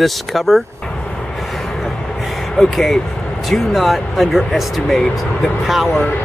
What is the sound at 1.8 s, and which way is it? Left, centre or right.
Speech, centre.